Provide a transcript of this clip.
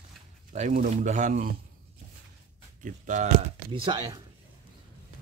Tapi mudah-mudahan kita bisa ya.